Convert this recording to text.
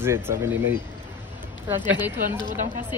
Essa menina aí. Quando ela fizer 18 anos, eu vou dar um cacete.